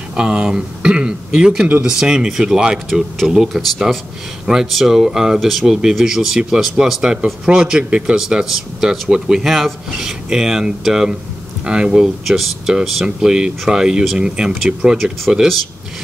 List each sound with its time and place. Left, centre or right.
0.1 s speech: centre